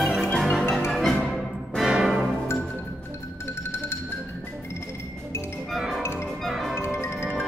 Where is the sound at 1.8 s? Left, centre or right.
Centre.